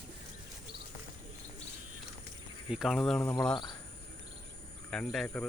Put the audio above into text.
ഈ കാണുന്നതാണ് നമ്മളാ 2 ഏക്കർ.